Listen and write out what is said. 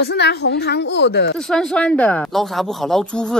我是拿红糖握的，是酸酸的。捞啥不好，捞猪粪。